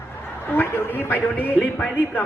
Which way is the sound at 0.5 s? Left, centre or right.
Left.